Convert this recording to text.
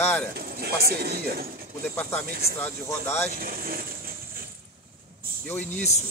Em parceria com o Departamento de Estrada de Rodagem, deu início